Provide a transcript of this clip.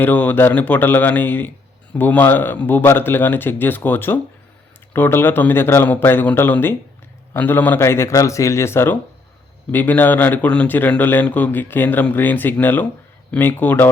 మీరు ధరణి పోర్టల్లో కానీ భూభారతిలో కానీ చెక్ చేసుకోవచ్చు. టోటల్గా 9 ఎకరాల 35 గుంటలు ఉంది. అందులో మనకు 5 ఎకరాలు సేల్ చేస్తారు. బీబీనగర్ నడికుడి నుంచి రెండో లేన్కు కేంద్రం గ్రీన్ సిగ్నల్. మీకు.